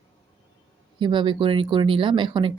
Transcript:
এভাবে করে করে নিলাম। এখন।